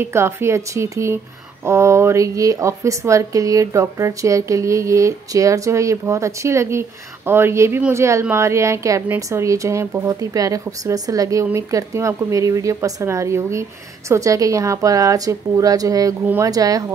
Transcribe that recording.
काफ़ी अच्छी थी। और ये ऑफिस वर्क के लिए, डॉक्टर चेयर के लिए ये चेयर जो है ये बहुत अच्छी लगी। और ये भी मुझे अलमारियाँ, कैबिनेट्स और ये जो हैं बहुत ही प्यारे खूबसूरत से लगे। उम्मीद करती हूँ आपको मेरी वीडियो पसंद आ रही होगी। सोचा कि यहाँ पर आज पूरा जो है घूमा जाए।